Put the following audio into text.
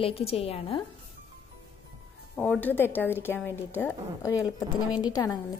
ചെയ്യാണ്. ഓർഡർ തെറ്റാതിരിക്കാൻ വേണ്ടിയിട്ട്, ഒരു എളുപ്പത്തിന് വേണ്ടിയിട്ടാണ് അങ്ങനെ.